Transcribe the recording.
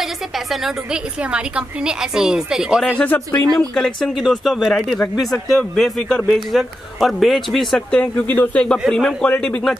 वजह से पैसा न डूबे, इसलिए हमारी कंपनी ने ऐसे ही इस तरीके और ऐसे सब प्रीमियम कलेक्शन की दोस्तों वैरायटी रख भी सकते हो बेफिक्र बेझिझक, और बेच भी सकते हैं, क्योंकि दोस्तों एक बार प्रीमियम क्वालिटी बिकना।